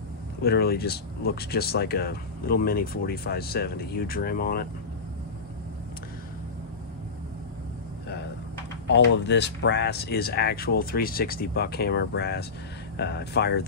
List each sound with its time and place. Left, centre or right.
0.4 s speech: left
8.8 s speech: left